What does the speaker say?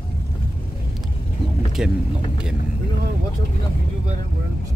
Longkem, Longkem.